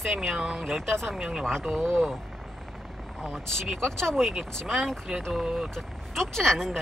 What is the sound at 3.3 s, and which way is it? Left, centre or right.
Speech, centre.